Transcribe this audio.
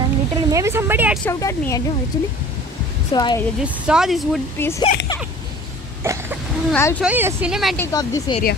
Literally, maybe somebody had shouted at me, I don't know actually. So I just saw this wood piece. I'll show you the cinematic of this area.